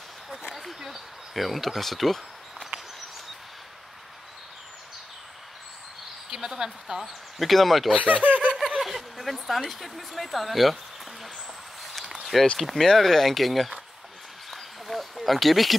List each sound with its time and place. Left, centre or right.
0.7 s speech: centre
1.3 s speech: centre
6.3 s speech: centre
7.0 s speech: centre
7.9 s speech: right
8.8 s speech: centre
12.3 s speech: centre
14.5 s a sound: centre